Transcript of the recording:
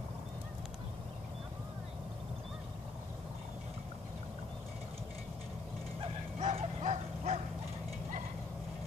(no speech)